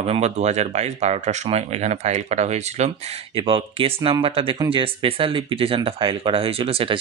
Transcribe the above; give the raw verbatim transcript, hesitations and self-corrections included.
November দু হাজার বাইশ বারোটার সময় এখানে ফাইল করা হয়েছিল। এবং কেস নাম্বারটা দেখুন, যে স্পেশাল লিভ পিটিশনটা ফাইল করা হয়েছিল সেটা।